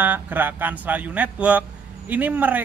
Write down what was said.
Gerakan Serayu Network, ini